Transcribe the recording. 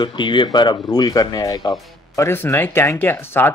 जो टीवीए पर अब रूल करने आएगा। और इस नए कैंग के साथ।